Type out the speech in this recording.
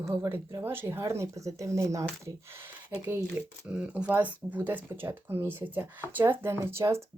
Говорить про ваш гарний позитивний настрій, який у вас буде з початку місяця. Час, де не час.